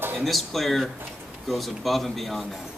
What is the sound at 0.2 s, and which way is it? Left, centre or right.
Speech, centre.